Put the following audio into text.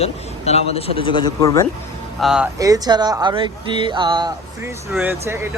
তারা আমাদের সাথে যোগাযোগ করবেন। এছাড়া আরও একটি ফ্রিজ রয়েছে, এটা।